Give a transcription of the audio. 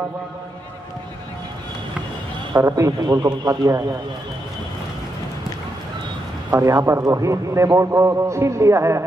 Rafi ball को पा दिया है और यहाँ पर रोहित ने बॉल को छीन लिया है।